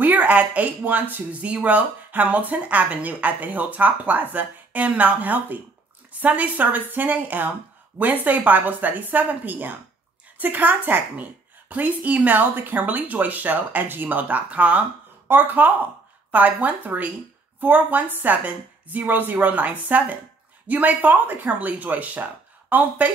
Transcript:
We are at 8120 Hamilton Avenue at the Hilltop Plaza in Mount Healthy. Sunday service 10 a.m., Wednesday Bible study 7 p.m. To contact me, please email thekimberlyjoyceshow@gmail.com or call 513-417-0097. You may follow The Kimberly Joyce Show on Facebook.